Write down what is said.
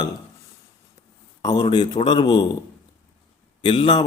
அவருடைய தொடர்பு எல்லா.